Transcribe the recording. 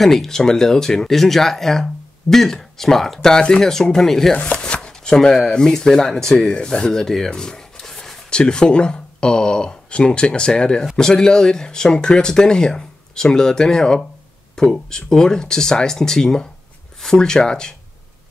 Panel, som er lavet til den. Det synes jeg er vildt smart. Der er det her solpanel her, som er mest velegnet til, hvad hedder det, telefoner og sådan nogle ting og sager der. Men så har de lavet et, som kører til denne her, som lader denne her op på 8-16 timer. Full charge.